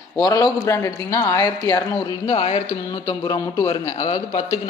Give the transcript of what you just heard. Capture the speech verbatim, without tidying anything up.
ஓரளவுக்கு பிராண்ட் எடுத்திங்கன்னா ஆயிரத்தி இரநூறுலேருந்து ஆயிரத்தி முந்நூற்றம்பது ரூபா மட்டும் வருங்க. அதாவது பத்துக்கு.